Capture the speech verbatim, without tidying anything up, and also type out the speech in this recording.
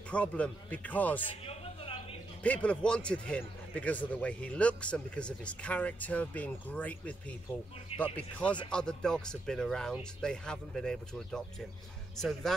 Problem because people have wanted him because of the way he looks and because of his character, being great with people, but because other dogs have been around, they haven't been able to adopt him. So that.